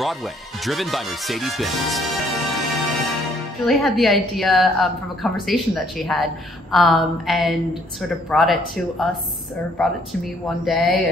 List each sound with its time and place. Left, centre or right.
0.0 s a woman's voice: centre